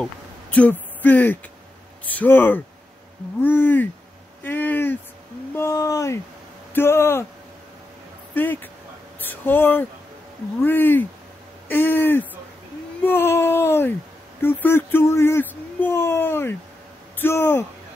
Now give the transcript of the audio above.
The victory is mine. The victory is mine. The victory is mine. The